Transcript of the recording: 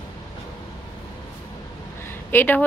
এটা।